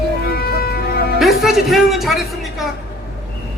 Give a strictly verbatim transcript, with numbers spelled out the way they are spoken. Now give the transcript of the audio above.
메시지 대응은 잘했습니까?